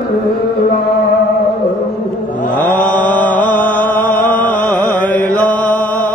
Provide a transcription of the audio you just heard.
لا۔